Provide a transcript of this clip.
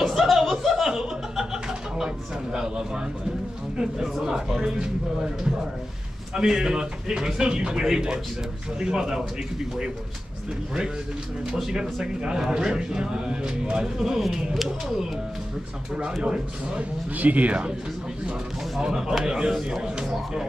What's up? What's up? I like the sound of that. I love that. It's not crazy, but like, it's alright. I mean, it could be way worse. Think about that one. It could be way worse. Plus, you got the second guy. Boom, boom. Yeah.